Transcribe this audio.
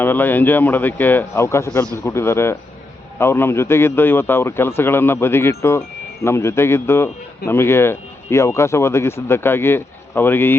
ನಾವೆಲ್ಲ ಎಂಜಾಯ್ ಮಾಡೋದಕ್ಕೆ ಅವಕಾಶ ಕಲ್ಪಿಸಿಕೊಟ್ಟಿದ್ದಾರೆ. ಅವ್ರು ನಮ್ಮ ಜೊತೆಗಿದ್ದು ಇವತ್ತು ಅವ್ರ ಕೆಲಸಗಳನ್ನು ಬದಿಗಿಟ್ಟು ನಮ್ಮ ಜೊತೆಗಿದ್ದು ನಮಗೆ ಈ ಅವಕಾಶ ಒದಗಿಸಿದ್ದಕ್ಕಾಗಿ ಅವರಿಗೆ.